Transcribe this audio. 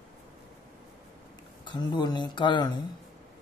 ખંડોને કારણે.